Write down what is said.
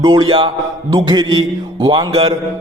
Doliya, દુઘેરી, વાંગર.